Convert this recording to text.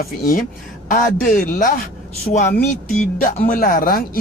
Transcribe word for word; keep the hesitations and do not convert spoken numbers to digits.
Syafi'i adalah suami tidak melarang.